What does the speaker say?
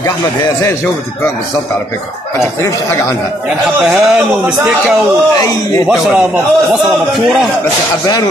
أحمد هي زي شوربة الفراخ بالظبط على فكرة، ما تختلفش حاجة عنها. يعني حبهان ومستكه وبصله مبشوره. بس حبهان.